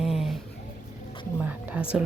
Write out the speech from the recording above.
ဒီမှာဒါဆို